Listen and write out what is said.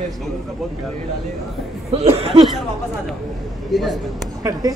लोगों का बहुत प्यार मिला। सर वापस आ जाओ।